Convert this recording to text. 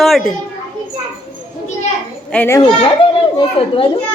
એને શોધવા દે ને, એને શોધવા દો.